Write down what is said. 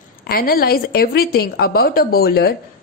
Analyze everything about a bowler.